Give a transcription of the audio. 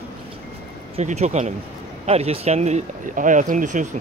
Çünkü çok önemli. Herkes kendi hayatını düşünsün.